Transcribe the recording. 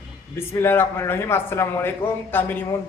বিসমিল্লাহির রহমানির রহিম। আসসালামু আলাইকুম। তামির ইমন।